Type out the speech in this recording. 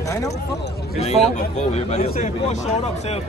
I know. It's four. Four. Everybody else said four showed up. Said.